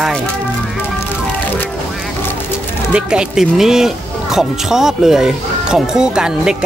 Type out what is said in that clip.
เด็กกับไอติมนี่ของชอบเลยของคู่กันเด็ก